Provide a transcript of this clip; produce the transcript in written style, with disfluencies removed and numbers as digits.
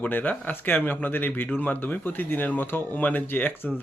বোনেরা, আজকে আমি আপনাদের এই ভিডিওর মাধ্যমে প্রতিদিনের মতো ওমানের যে এক্সচেঞ্জ